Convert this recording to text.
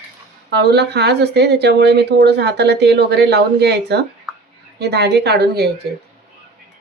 अळूला खाज असते, त्याच्यामुळे मी थोडंसं हाताला तेल वगैरे लावून घ्यायचं. हे धागे काढून घ्यायचे.